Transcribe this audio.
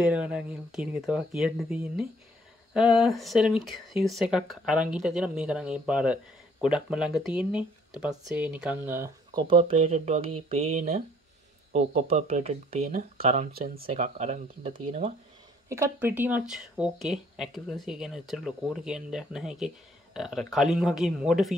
වෙනවා නම් එහෙම කියන එක තමයි කියන්න තියෙන්නේ. සෙරමික් ෆියුස් එකක් අරන් ගිහලා තියෙනවා. මේක නම් ඒ පාර ගොඩක්ම ළඟ තියෙන්නේ. ඊට පස්සේ නිකන් කොපර් ප්ලේටඩ් වගේ පේන, ඔව් කොපර් ප්ලේටඩ් පේන කරන්ට් සෙන්සර් එකක් අරන් ගිහලා තියෙනවා. ඒකත් pretty much okay. ඇකියුරසි ගැන එච්චර ලොකුවට කියන්න දෙයක් නැහැ. ඒකේ අර කලින් වගේ මෝඩ.